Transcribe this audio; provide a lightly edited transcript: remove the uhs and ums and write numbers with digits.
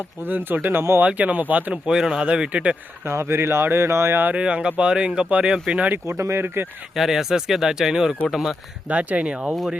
போகுதுன்னு சொல்லிட்டு நம்ம வாழ்க்கையை நம்ம பார்த்துன்னு போயிடணும். அதை விட்டுட்டு நான் பெரிய லாடு, நான் யார், அங்கே பாரு இங்கே பாரு, என் பின்னாடி கூட்டமே இருக்குது. யார் எஸ்எஸ்கே தாட்சாயினி ஒரு கூட்டமாக, தாட்சாயினி அவர்.